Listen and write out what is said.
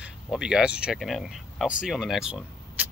Love you guys for checking in. I'll see you on the next one.